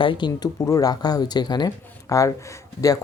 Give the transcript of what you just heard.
কিন্তু পুরো রাখা হয়েছে এখানে। আর দেখো।